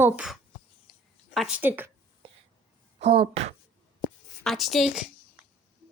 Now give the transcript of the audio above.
Hop. Açtık. Hop. Açtık.